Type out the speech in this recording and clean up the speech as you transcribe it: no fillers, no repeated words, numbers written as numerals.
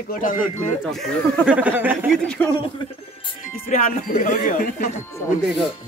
Spray हान्नु पुग्यो।